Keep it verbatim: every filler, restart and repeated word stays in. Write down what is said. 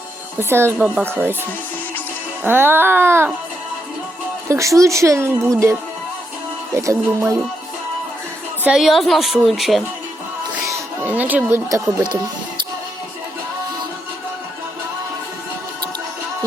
Усе розбабахалося. А, так швидше не буде. Я так думаю. Серйозно швидше. Іначе буде так робити.